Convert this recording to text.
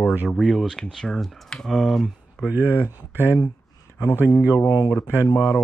Far as a reel is concerned. But yeah, Penn, I don't think you can go wrong with a Penn model.